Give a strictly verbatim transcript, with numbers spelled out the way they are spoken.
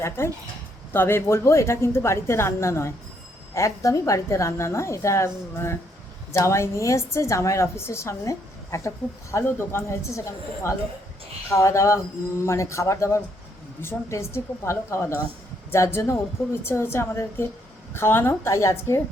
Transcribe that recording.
দেখাই। তবে বলবো, এটা কিন্তু বাড়িতে রান্না নয়, একদমই বাড়িতে রান্না নয়। এটা জামাই নিয়ে এসছে, জামাইয়ের অফিসের সামনে একটা খুব ভালো দোকান হয়েছে, সেখানে খুব ভালো খাওয়া দাওয়া, মানে খাবার দাবার ভীষণ টেস্টি, খুব ভালো খাওয়া দাওয়া, যার জন্য ওর খুব ইচ্ছে হয়েছে আমাদেরকে খাওয়ানো, তাই আজকে।